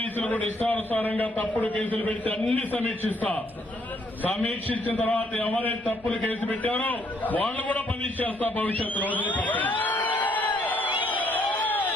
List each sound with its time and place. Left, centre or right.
0.2 s a man's voice: left
11.0 s crowd: left